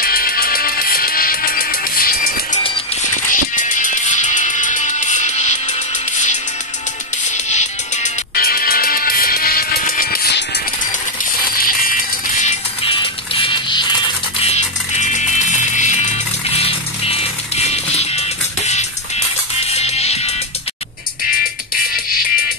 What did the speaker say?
(no speech)